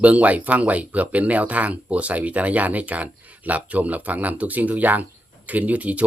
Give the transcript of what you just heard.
เบิ่งไว้ฟังไว้เพื่อเป็นแนวทาง โปรดใช้วิจารณญาณในการรับชมรับฟังนำ ทุกสิ่งทุกอย่างขึ้นอยู่ที่โช